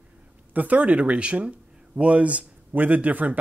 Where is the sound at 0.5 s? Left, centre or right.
Right.